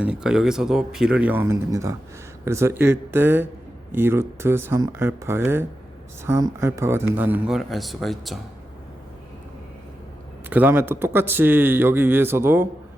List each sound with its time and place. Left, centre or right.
0.0 s speech: centre
10.5 s speech: centre